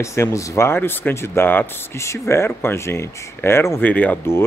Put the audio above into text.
Nós temos vários candidatos que estiveram com a gente, eram vereadores.